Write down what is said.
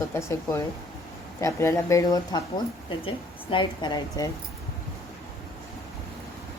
तसे गोळे ते आपल्याला बेडवर थापून त्याचे स्लाईड करायचे आहे.